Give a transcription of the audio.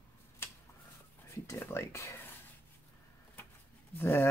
If you did like